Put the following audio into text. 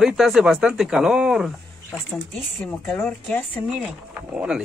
Ahorita hace bastante calor. Bastantísimo calor que hace, mire. Órale.